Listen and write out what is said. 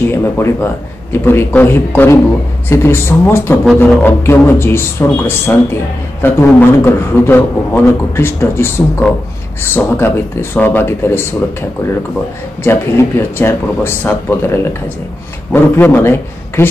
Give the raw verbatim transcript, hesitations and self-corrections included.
ଆମେ ପଢ଼ିବା ଯେପରି କହି କରିବୁ ସେଥିରେ ସମସ୍ତ ବୋଧର ଅଗମ୍ୟ ଯେ ଈଶ୍ୱରଙ୍କର ଶାନ୍ତି ତା ତୁମମାନଙ୍କର ହୃଦୟ ଓ ମନକୁ ଖ୍ରୀଷ୍ଟ ଯୀଶୁଙ୍କ ସହଭାଗିତାରେ ସୁରକ୍ଷା କରି ରଖିବ, ଯାହା ଫିଲିପିୟ ଚାରି ପର୍ବ ସାତ ପଦରେ ଲେଖାଯାଏ। ମୋର ପ୍ରିୟମାନେ।